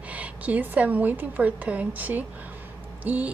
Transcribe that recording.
Que isso é muito importante. E